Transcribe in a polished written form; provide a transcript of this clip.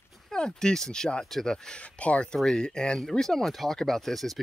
Decent shot to the par 3. And the reason I want to talk about this is